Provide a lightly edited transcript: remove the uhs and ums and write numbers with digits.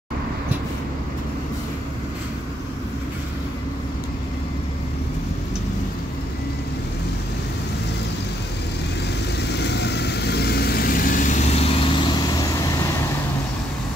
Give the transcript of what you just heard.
(no speech)